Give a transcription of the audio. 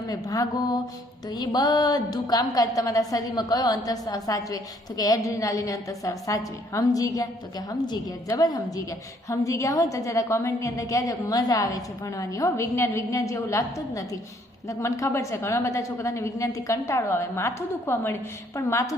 તમે ભાગો, તો એ બધું કામકાજ તમારા શરીરમાં કયો અંતઃસ્રાવ સાચવે? તો કે એડ્રિનાલિન અંતઃસ્રાવ સાચવે. સમજી ગયા? તો કે સમજી ગયા, જબર સમજી ગયા. સમજી ગયા હોય તો જરા કોમેન્ટની અંદર કહેજો કે મજા આવે છે ભણવાની હો. વિજ્ઞાન વિજ્ઞાન જેવું લાગતું જ નથી. મને ખબર છે ઘણા બધા છોકરાને વિજ્ઞાનથી કંટાળો આવે, માથું દુખવા મળે, પણ માથું.